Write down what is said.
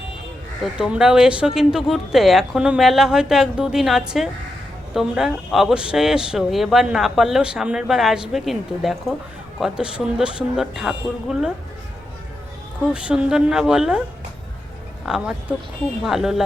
তো তোমরাও এসো কিন্তু ঘুরতে, এখনও মেলা হয়তো এক দুদিন আছে, তোমরা অবশ্যই এসো। এবার না পারলেও সামনের বার আসবে কিন্তু। দেখো কত সুন্দর সুন্দর ঠাকুরগুলো, খুব সুন্দর না বলো? আমার তো খুব ভালো লাগে।